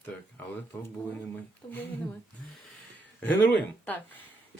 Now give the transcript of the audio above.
Так, але то були не ми. То були не ми. Генеруємо. Так.